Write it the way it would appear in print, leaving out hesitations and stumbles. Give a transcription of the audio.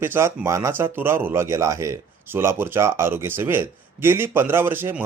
पेचात मानाचा तुरा रोवला गेला आहे. सोलापूरच्या आरोग्य सेवेत गेली 15 वर्षे.